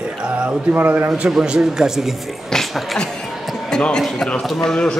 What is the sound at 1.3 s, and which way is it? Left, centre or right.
Speech, centre.